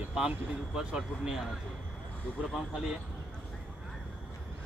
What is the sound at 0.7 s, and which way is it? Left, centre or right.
Speech, centre.